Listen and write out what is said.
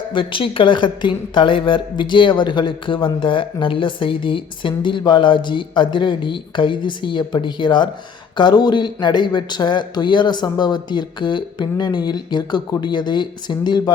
வெற்றி கழகத்தின் தலைவர் விஜய் அவர்களுக்கு வந்த நல்ல செய்தி. செந்தில் பாலாஜி அதிரடி கைது செய்யப்படுகிறார். கரூரில் நடைபெற்ற துயர சம்பவத்திற்கு பின்னணியில் இருக்கக்கூடியது செந்தில்.